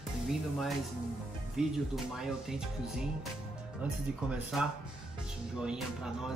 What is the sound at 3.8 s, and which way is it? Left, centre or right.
Speech, centre.